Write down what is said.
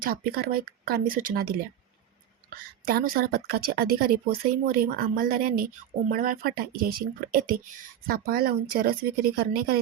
छापे कारवाई कामी सूचना दिल्या. त्यानुसार पथकाचे अधिकारी पोसई मोरे व अंमलदार यांनी उमळवाड फाटा, जयसिंगपूर येथे सापळा लावून चरस विक्री करण्याकरिता.